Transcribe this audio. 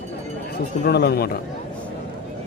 చూసుకుంటుండాలన్నమాట.